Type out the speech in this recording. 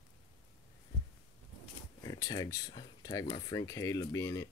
Tag my friend Caleb in it.